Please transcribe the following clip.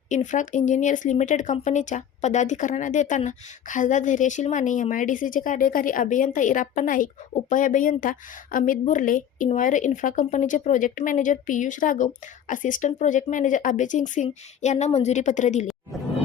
Infra engineers limited कंपनीच्या पदाधिकाऱ्यांना देताना खासदार धैर्यशील माने, एमआयडीसीचे कार्यकारी अभियंता इराप्पा नाईक, उपअभियंता अमित बुर्ले, इन्व्हायरो इन्फ्रा कंपनीचे project manager Piyush Raghav, assistant project manager Abhishek Singh यांना मंजुरीपत्र दिले.